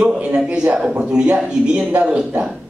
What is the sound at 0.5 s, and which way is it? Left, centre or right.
A man's voice, centre.